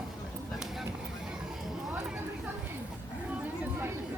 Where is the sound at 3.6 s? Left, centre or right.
Right.